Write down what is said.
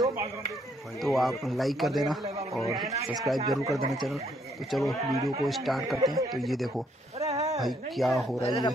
तो आप लाइक कर देना और सब्सक्राइब जरूर कर देना चैनल। तो चलो वीडियो को स्टार्ट करते हैं। तो ये देखो भाई क्या हो रहा है ये।